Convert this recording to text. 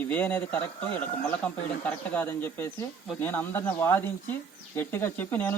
వే అనేది కరెక్ట్, ఇక్కడ ముళ్ళకంప వేయడం కరెక్ట్ కాదని చెప్పేసి నేను అందరిని వాదించి గట్టిగా చెప్పి నేను.